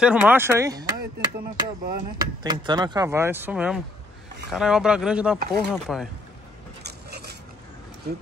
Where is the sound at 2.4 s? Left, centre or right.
Centre.